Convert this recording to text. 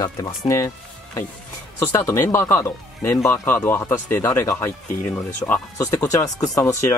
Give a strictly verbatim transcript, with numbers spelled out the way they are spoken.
なってますね。はい。そしてあとメンバーカード。メンバーカードは果たして誰が入っているのでしょう。あ、そしてこちらスクスタのシール。